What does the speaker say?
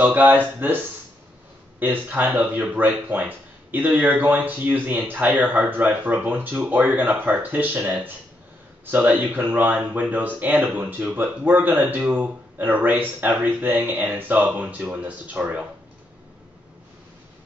So guys, this is kind of your breakpoint. Either you're going to use the entire hard drive for Ubuntu, or you're going to partition it so that you can run Windows and Ubuntu, but we're going to do an erase everything and install Ubuntu in this tutorial.